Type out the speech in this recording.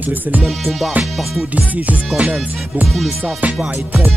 C'est le même combat partout d'ici jusqu'en Inde. Beaucoup le savent pas et très.